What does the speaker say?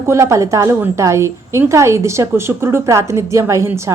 అనుకూల ఫలితాలు ఉంటాయి. ఇంకా ఈ దిశకు శుక్రుడు ప్రాతినిధ్యం వహించాడు.